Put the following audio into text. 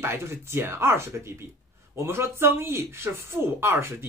100就是减20个 dB。我们说增益是负20 dB。